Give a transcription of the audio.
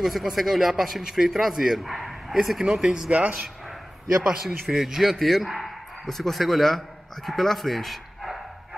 Você consegue olhar a pastilha de freio traseiro. Esse aqui não tem desgaste. E a pastilha de freio dianteiro, você consegue olhar aqui pela frente.